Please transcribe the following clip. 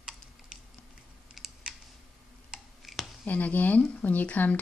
And again, when you come